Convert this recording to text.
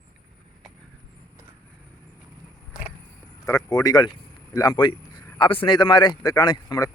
എത്ര കോടികൾ എല്ലാം പോയി. അപ്പോൾ സ്നേഹിതന്മാരെ, ഇതൊക്കെയാണ് നമ്മുടെ.